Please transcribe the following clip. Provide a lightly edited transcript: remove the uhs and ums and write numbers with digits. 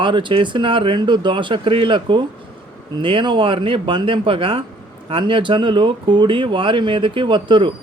వారు చేసిన రెండు దోషక్రియలకు నేను వారిని బంధింపగా అన్యజనులు కూడి వారి మీదకి వత్తురు.